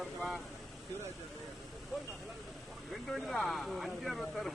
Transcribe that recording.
ரெண்டு வண்டி தான் 566.